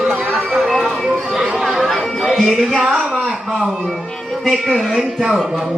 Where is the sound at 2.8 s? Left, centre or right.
Right.